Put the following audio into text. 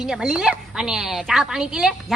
મળી લે અને ચા પાણી પી લે.